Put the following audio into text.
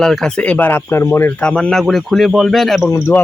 কাছে এবার আপনার মনের তামান্নাগুলি খুলে বলবেন এবং দোয়া।